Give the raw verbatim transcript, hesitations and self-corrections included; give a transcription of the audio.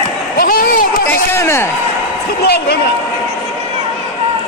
Qəşəng Ömər. Çıxıb Ömər.